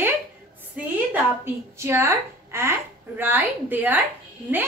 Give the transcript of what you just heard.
See the picture and write their name.